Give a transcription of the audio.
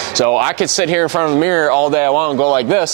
So I could sit here in front of a mirror all day I want and go like this.